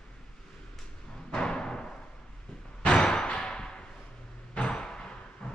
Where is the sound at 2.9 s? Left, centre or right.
Centre.